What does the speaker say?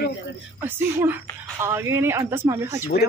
اسیں ہن آ گئے نیں، ادھا سامان میرے ہتھ چ پھڑیا۔